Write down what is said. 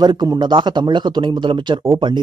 அவருக்கு முன்னதாக தமிழக துணை முதலமைச்சர் ஓ.